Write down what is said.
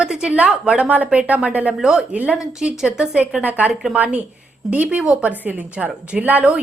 తిరుపతి జిల్లా వడమాలపేట మండలంలో ఇళ్ల నుంచి చెత్త సేకరణ కార్యక్రమాన్ని డిపిఓ పరిశీలించారు. జిల్లాలో